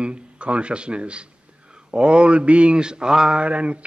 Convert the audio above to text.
Consciousness. All beings are and